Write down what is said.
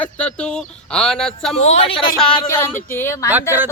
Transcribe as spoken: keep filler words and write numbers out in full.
தத்து ஆனசம் கோழி கறி பிடிக்க வந்துட்டு மந்திரத்தை.